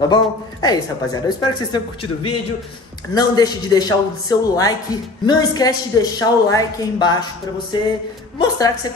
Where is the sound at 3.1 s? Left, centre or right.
Centre.